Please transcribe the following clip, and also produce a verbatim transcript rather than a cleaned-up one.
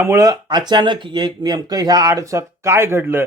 त्यामुळं अचानक एक नेमकं ह्या आठ दिवसात काय घडलं?